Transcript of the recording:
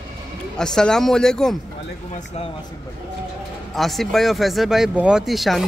अस्सलाम वालेकुम। वालेकुम अस्सलाम आसिफ भाई। आसिफ भाई और फैसल भाई बहुत ही शानदार।